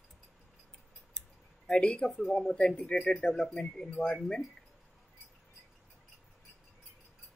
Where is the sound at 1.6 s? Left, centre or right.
Centre.